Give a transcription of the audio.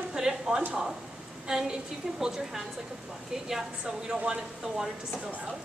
Put it on top, and if you can hold your hands like a bucket, yeah, so we don't want the water to spill out.